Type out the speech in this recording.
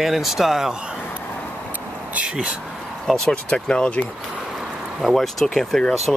And in style. Jeez, all sorts of technology. My wife still can't figure out some